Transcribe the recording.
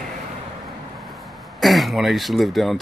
When I used to live downtown.